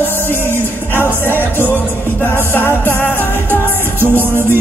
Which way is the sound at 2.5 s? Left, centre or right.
Left.